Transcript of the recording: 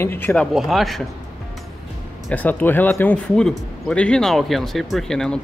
Além de tirar a borracha, essa torre ela tem um furo original aqui, eu não sei porquê, né? Não